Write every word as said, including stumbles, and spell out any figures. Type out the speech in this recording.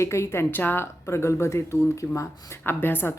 काही त्यांच्या प्रगल्भतेतून किंवा अभ्यासातून.